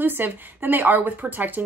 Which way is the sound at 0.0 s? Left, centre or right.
Right.